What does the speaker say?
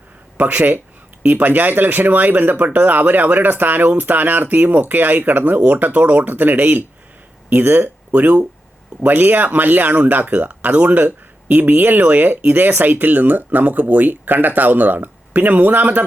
പക്ഷേ ഈ പഞ്ചായത്ത് ഇലക്ഷനുമായി ബന്ധപ്പെട്ട് അവരവരുടെ സ്ഥാനവും സ്ഥാനാർത്ഥിയും ഒക്കെയായി കിടന്ന് ഓട്ടത്തോടോട്ടത്തിനിടയിൽ ഇത് ഒരു വലിയ മല്ലാണ് ഉണ്ടാക്കുക. അതുകൊണ്ട് ഈ BLOയെ ഇതേ സൈറ്റിൽ നിന്ന് നമുക്ക് പോയി കണ്ടെത്താവുന്നതാണ്. പിന്നെ മൂന്നാമത്തെ